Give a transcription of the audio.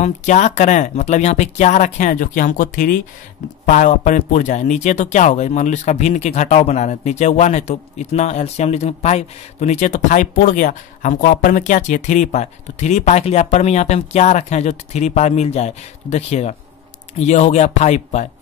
हम क्या करें, मतलब यहाँ पे क्या रखें जो कि हमको 3 पाई ऊपर में पुर जाए। नीचे तो क्या होगा, मान लो इसका भिन्न के घटाव बना रहे हैं, नीचे 1 है तो इतना एलसीएम लीजिए 5, तो नीचे तो 5 पुर गया, हमको ऊपर में क्या चाहिए 3 पाई, तो 3 पाई के लिए ऊपर में यहाँ पे हम क्या रखें जो 3 पाई मिल जाए। तो देखिएगा ये हो गया 5 पाई।